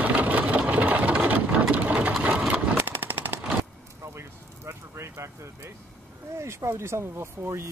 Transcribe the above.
Probably just retrograde back to the base. Yeah, you should probably do something before you.